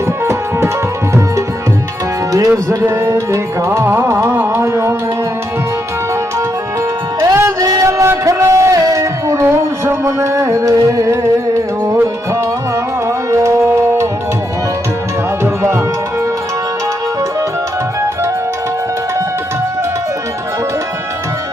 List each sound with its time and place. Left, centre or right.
2.5 s music: right
7.2 s music: right
7.6 s a sound: right
13.1 s tabla: right